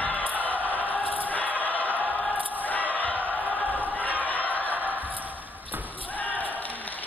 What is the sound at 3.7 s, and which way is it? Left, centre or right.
Crowd, left.